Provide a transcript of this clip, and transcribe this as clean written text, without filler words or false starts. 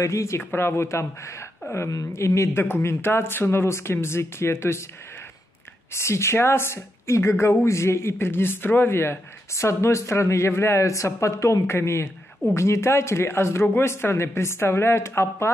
Говорить, их праву там иметь документацию на русском языке. То есть сейчас и Гагаузия, и Приднестровье, с одной стороны, являются потомками угнетателей, а с другой стороны, представляют опасность.